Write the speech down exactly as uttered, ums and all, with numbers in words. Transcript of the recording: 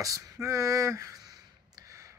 Eh.